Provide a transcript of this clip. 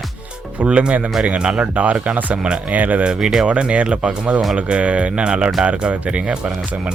ஃபுல்லுமே இந்த மாதிரிங்க நல்லா டார்க்கான செம்மண். நேரில் வீடியோவோட நேரில் பார்க்கும்போது உங்களுக்கு இன்னும் நல்லா டார்க்காகவே தெரியுங்க. பாருங்கள் செம்மண்.